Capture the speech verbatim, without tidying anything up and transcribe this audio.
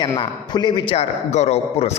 यांना फुले विचार गौरव पुरस्कार.